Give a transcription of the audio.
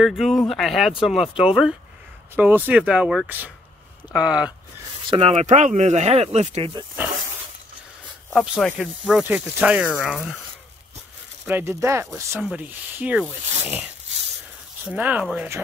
Goo. I had some left over, so we'll see if that works. So now my problem is I had it lifted up so I could rotate the tire around, but I did that with somebody here with me. So now we're gonna try.